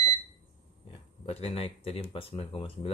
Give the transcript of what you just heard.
Ya, baterai naik jadi 49,9.